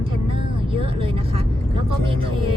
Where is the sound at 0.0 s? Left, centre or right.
Centre.